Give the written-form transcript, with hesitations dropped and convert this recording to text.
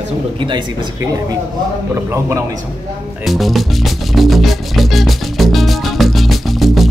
छौँ र गीत आइसकेपछि फेरि हामी एउटा भ्लग बनाउनेछौँ।